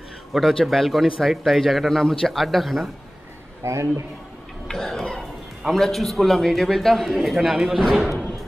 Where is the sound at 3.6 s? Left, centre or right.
Right.